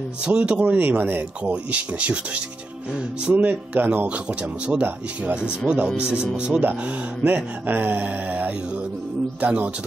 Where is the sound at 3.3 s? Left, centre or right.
Right.